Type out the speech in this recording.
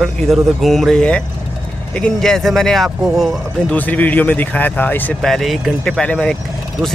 इधर उधर घूम रही है। लेकिन जैसे मैंने आपको अपनी दूसरी वीडियो में दिखाया था, इससे पहले 1 घंटे पहले मैंने दूसरी।